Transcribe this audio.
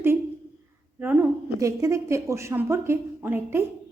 দিন রণ দেখতে দেখতে ওর সম্পর্কে অনেকটাই।